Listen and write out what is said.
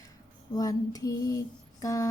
วันที่